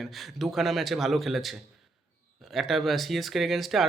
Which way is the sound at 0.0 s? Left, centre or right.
Centre.